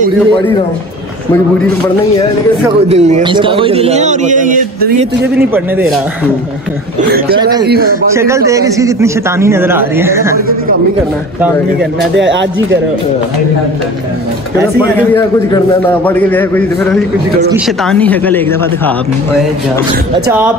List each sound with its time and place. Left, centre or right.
2.9 s a man's voice: right
5.5 s a man's voice: centre
7.6 s speech: right
8.1 s a man's voice: centre
12.2 s speech: right
16.1 s a man's voice: centre
20.2 s a man's voice: centre